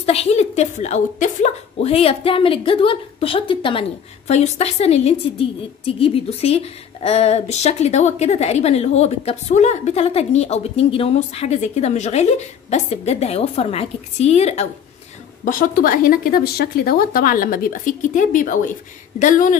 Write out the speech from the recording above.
مستحيل الطفل أو الطفلة وهي بتعمل الجدول تحط التمانية، فيستحسن ان انت تجيبي دوسيه بالشكل دوت كده تقريبا، اللي هو بالكبسوله ب 3 جنيه أو ب 2 جنيه ونص، حاجة زي كده، مش غالي بس بجد هيوفر معاكي كتير قوي. بحطه بقى هنا كده بالشكل دوت. طبعا لما بيبقى فيه الكتاب بيبقى واقف. ده اللون.